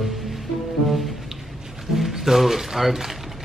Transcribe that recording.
So our